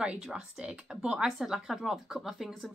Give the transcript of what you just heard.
Very drastic. But I said, like, I'd rather cut my fingers and